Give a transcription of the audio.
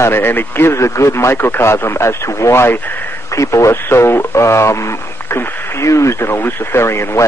And it gives a good microcosm as to why people are so confused in a Luciferian way.